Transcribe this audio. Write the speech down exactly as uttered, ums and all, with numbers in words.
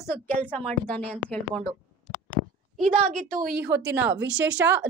ಕೆಲಸ ಮಾಡಿದ್ದಾನೆ ಅಂತ ಹೇಳ್ಕೊಂಡು. ಇದಾಗಿತ್ತು ಈ ಹೊತ್ತಿನ ವಿಶೇಷ.